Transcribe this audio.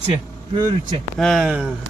Böğürülçe. He.